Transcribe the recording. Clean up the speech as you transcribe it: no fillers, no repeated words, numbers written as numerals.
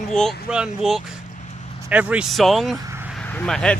Walk, run, walk. Every song in my head.